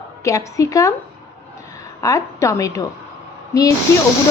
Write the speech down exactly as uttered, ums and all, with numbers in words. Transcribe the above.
Capsicum আর tomato নিয়েছি। ওগুলো।